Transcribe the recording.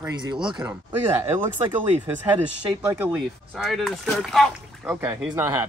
Crazy, look at him. Look at that. It looks like a leaf. His head is shaped like a leaf. Sorry to disturb. Oh, okay, he's not happy.